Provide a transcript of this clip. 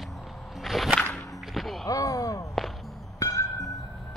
Oh.